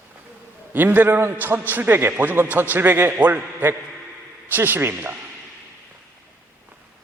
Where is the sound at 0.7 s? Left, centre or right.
Right.